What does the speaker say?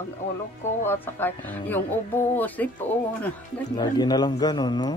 Ulo ko at saka yung ubo, sipon, ganyan. Lagi na lang gano'n, no?